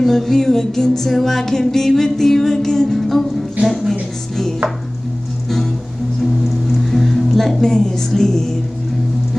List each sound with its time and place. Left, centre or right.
0.0 s music: centre
3.6 s a sound: centre
6.4 s music: centre